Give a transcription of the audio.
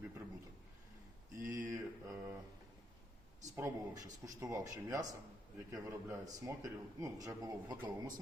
Прибуток. І спробувавши, скуштувавши м'ясо, яке виробляють з смокерів, ну, вже було в готовому.